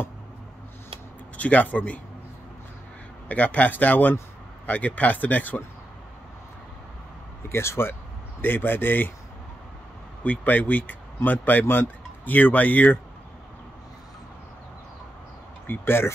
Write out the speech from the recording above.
What you got for me? I got past that one. I get past the next one. And guess what? Day by day, week by week, month by month, year by year, be better.